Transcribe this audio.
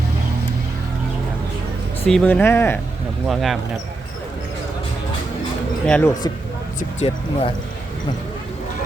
45,000ครับงัวงามนะครับ แม่ลูก17งัว